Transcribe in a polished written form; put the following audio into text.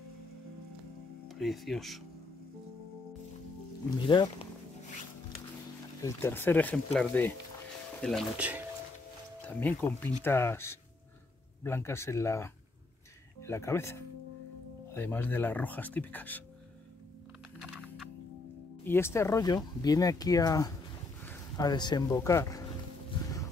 Precioso. Y mirad el tercer ejemplar de la noche. También con pintas blancas en la cabeza, además de las rojas típicas. Y este arroyo viene aquí a desembocar.